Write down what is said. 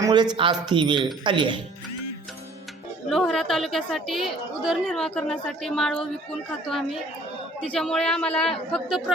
त्यामुळेच आज ती वेळ आली आहे. लोहारा तालुक्यासाठी उदरनिर्वाह करण्यासाठी माळवं विकून खातो आम्ही. तिच्यामुळे आम्हाला फक्त.